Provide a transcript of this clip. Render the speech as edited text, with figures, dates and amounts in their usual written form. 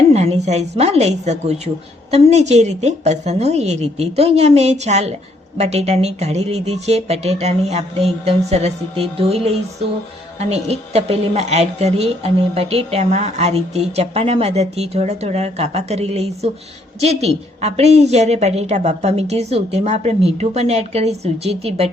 નાની સાઇઝમાં લઈ શકો છો, તમને જે રીતે પસંદ હોય એ રીતે. તો અહીંયા મેં છાલ બટેટાની કાઢી લીધી છે. બટેટાની આપણે એકદમ સરસ રીતે ધોઈ લઈશું અને એક તપેલીમાં એડ કરી અને બટેટામાં આ રીતે ચપ્પાના મદદથી થોડા થોડા કાપા કરી લઈશું, જેથી આપણે જ્યારે બટેટા બાફવા મૂકીશું તેમાં આપણે મીઠું પણ એડ કરીશું, જેથી.